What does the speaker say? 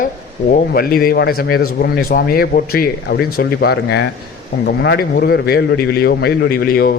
ஓம் வள்ளி தெய்வானை சமேத சுப்பிரமணிய சுவாமியே போற்றி அப்படின்னு சொல்லி பாருங்கள். உங்கள் முன்னாடி முருகர் வேல் வடிவிலையோ மயில் வடிவிலையோ